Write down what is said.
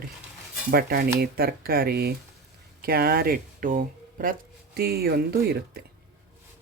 ಬಟಾಣಿ, ತರಕಾರಿ, ಕ್ಯಾರೆಟು ಪ್ರತಿಯೊಂದು ಇರುತ್ತೆ.